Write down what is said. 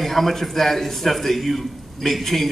How much of that is stuff that you make changes?